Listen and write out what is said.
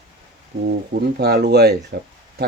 ปู่ขุนพารวยครับ